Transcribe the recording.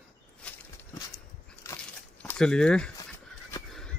चलिए।